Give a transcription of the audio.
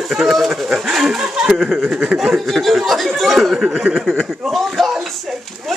What did you do to my door? Hold on a second.